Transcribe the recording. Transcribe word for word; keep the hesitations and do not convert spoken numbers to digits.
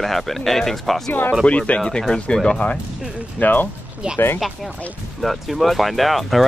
Gonna happen. Anything's possible. What do you think? You think hers is gonna go high? Mm-mm. No? Yes, you think? Definitely. Not too much. We'll find out. All right.